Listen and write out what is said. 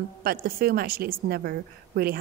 But the film actually is never really.